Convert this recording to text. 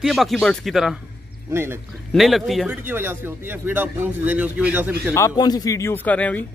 है बाकी बर्ड्स की तरह? नहीं लगती। नहीं लगती है। फीड की वजह से होती है। फीड आप कौन सी देनी उसकी वजह से भी। आप कौन सी फीड यूज कर रहे हैं अभी?